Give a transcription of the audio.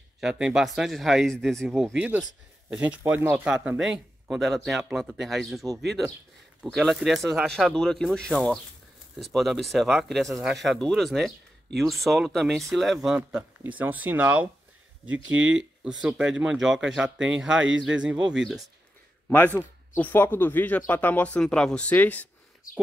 Já tem bastante raízes desenvolvidas. A gente pode notar também, quando a planta tem raiz desenvolvida, porque ela cria essas rachaduras aqui no chão, ó. Vocês podem observar, cria essas rachaduras, né? E o solo também se levanta. Isso é um sinal de que o seu pé de mandioca já tem raízes desenvolvidas. Mas o foco do vídeo é para estar mostrando para vocês.